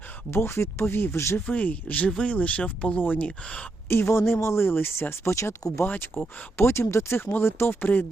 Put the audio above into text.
Бог відповів: живий, живий лише в полоні. І вони молилися спочатку батьку, потім до цих молитов.